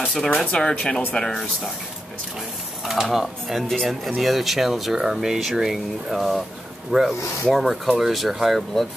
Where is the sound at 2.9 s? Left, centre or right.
Centre.